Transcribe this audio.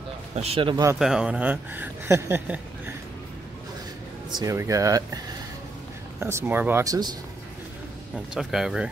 I should have bought that one, huh? Let's see what we got. That's some more boxes. Oh, tough guy over here.